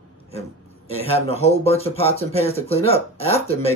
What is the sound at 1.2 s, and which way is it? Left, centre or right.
Speech, centre.